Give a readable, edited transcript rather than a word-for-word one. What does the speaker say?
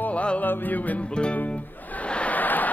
I love you in blue.